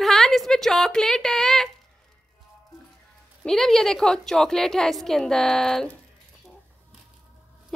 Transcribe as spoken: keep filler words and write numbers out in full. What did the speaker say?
हाँ, इसमें चॉकलेट है। मीरब ये देखो, चॉकलेट है इसके अंदर।